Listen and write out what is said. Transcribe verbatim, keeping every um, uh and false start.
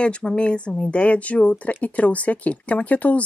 De uma mesa, uma ideia de outra e trouxe aqui. Então aqui eu tô